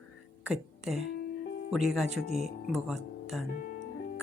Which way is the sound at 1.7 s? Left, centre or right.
Centre.